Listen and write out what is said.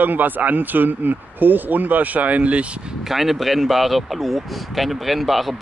Irgendwas anzünden, hoch unwahrscheinlich, keine brennbare, hallo, keine brennbare.